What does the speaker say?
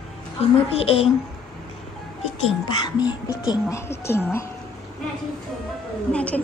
ฝีมือพี่เอง พี่เก่งปะแม่ พี่เก่งไหมพี่เก่งไหม แม่ชื่นชมมากเลย แม่ชื่น